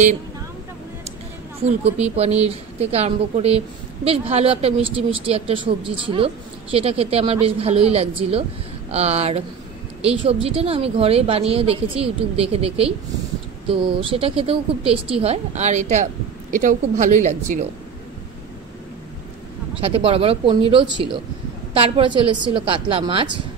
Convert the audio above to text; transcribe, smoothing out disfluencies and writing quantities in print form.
ফুলকপি পনির থেকে আরম্ভ করে বেশ ভালো একটা মিষ্টি মিষ্টি একটা সবজি ছিল, সেটা খেতে আমার বেশ ভালোই লাগছিল। আর এই সবজিটা না আমি ঘরে বানিয়েও দেখেছি ইউটিউব দেখে দেখেই, তো সেটা খেতেও খুব টেস্টি হয়। আর এটাও খুব ভালোই লাগছিল, সাথে বড় বড় পনিরও ছিল। তারপরে চলে এসেছিলো কাতলা মাছ।